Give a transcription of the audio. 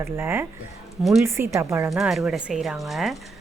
முள் சீத்தாப்பழம் தான் அறுவடை செய்கிறாங்க.